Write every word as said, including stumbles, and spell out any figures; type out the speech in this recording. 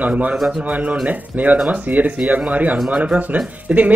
අනුමාන ප්‍රශ්න හොයන්න ඕනේ නැහැ. මේවා තමයි සියයට සීයක්ම හරි අනුමාන ප්‍රශ්න. ඉතින් මේ